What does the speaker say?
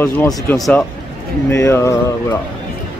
Malheureusement, c'est comme ça. Mais voilà.